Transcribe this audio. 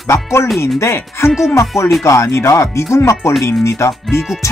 막걸리인데 한국 막걸리가 아니라 미국 막걸리입니다. 미국.